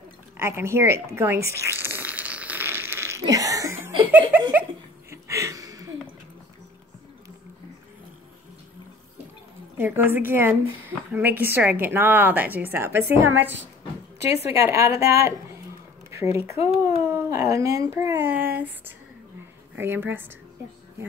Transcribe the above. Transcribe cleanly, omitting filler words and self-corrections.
I can hear it going. There it goes again. I'm making sure I'm getting all that juice out. But see how much juice we got out of that? Pretty cool. I'm impressed. Are you impressed? Yeah. Yeah.